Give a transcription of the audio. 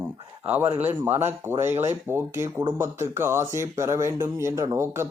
அவர்களின் மனக்குறைகளை போக்கி குடும்பத்துக்கு ஆசையை பெற வேண்டும் என்ற நோக்க.